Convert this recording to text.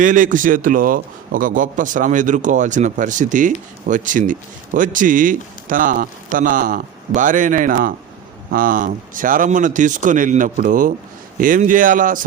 అబీమెలెకు చేతిలో ఒక గొప్ప శ్రమ ఎదుర్కోవాల్సిన పరిస్థితి వచ్చింది. వచ్చి తన భార్యనైనా శారమ్మను తీసుకొని వెళ్ళినప్పుడు ఏం చేయాలా?